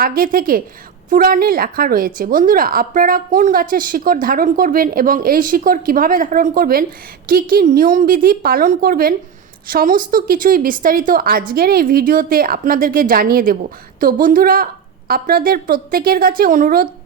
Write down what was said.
আগে থেকে পুরাণে লেখা রয়েছে। বন্ধুরা, আপনারা কোন গাছের শিকড় ধারণ করবেন এবং এই শিকড় কিভাবে ধারণ করবেন, কি কি নিয়মবিধি পালন করবেন, সমস্ত কিছুই বিস্তারিত আজকের এই ভিডিওতে আপনাদেরকে জানিয়ে দেব। তো বন্ধুরা, আপনাদের প্রত্যেকের কাছে অনুরোধ।